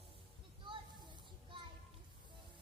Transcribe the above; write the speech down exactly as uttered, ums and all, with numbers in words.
Ти точно чекай.